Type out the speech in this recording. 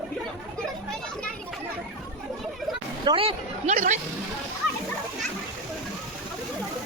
ദ്രോണേ, ഇങ്ങോട്ട് ദ്രോണേ.